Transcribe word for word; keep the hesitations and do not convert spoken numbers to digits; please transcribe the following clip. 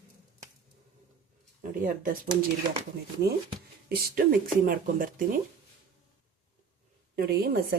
ನೋಡಿ, ಅರ್ಧ ಸ್ಪೂನ್ ಜೀರಿಗೆ ಹಾಕ್ಕೊಂಡಿದ್ದೀನಿ. ಇಷ್ಟು ಮಿಕ್ಸಿ ಮಾಡ್ಕೊಂಬರ್ತೀನಿ. ನೋಡಿ, ಮಸಾಲೆ.